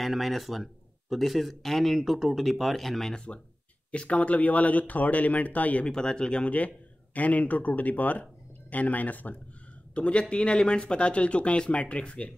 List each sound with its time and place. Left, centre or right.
0.0 s speech: centre
3.9 s speech: left
5.9 s speech: centre